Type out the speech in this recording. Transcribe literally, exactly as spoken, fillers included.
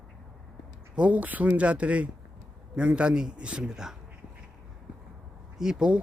보국 수훈자들의 명단이 있습니다. 이 보국